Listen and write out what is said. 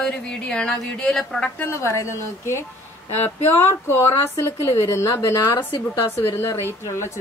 ഒരു വീഡിയോ ആണ്. ആ വീഡിയോയിലെ പ്രൊഡക്റ്റ് എന്ന് പറയുന്നത് നോക്കിയേ, പ്യോർ കോറ സിൽക്കിൽ വരുന്ന ബനാറസി ബുട്ടാസ് വരുന്ന റേറ്റിലുള്ള.